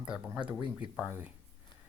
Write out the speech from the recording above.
แต่ผมให้ตัววิ่งผิดไป